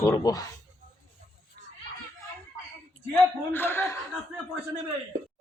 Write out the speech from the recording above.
করব। যে ফোন করবে তার কাছ থেকে পয়সা নেবে।